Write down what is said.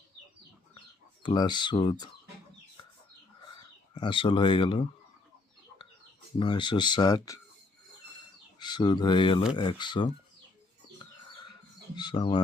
Plus সুদ। আসল হয়ে গেল 960, সুদ হয়ে গেল 100 সমান।